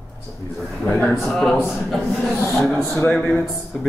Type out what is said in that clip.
So these are radios, of course. Should I leave it a bit?